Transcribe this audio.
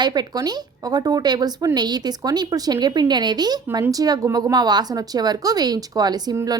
పెట్టుకొని ఒక 2 table spoon నెయ్యి తీసుకొని ఇప్పుడు శనగపిండి అనేది మంచిగా గుమగుమ వాసన వచ్చే వరకు వేయించుకోవాలి. సిమ్లో.